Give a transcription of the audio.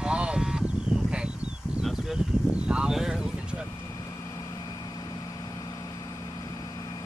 Oh, okay. That's good. Now There, we can try.